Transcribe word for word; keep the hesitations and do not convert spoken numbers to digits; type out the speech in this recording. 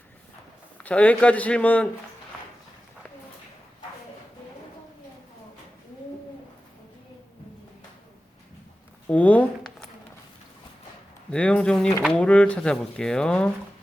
자, 여기까지 질문. 오. 내용 정리 오를 찾아볼게요.